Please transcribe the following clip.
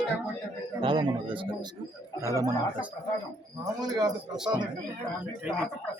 రాధా మనోహర్ దాస్ గారు, రాధా మనోహర్ దాస్. మామూలు కాదు ప్రసాదం.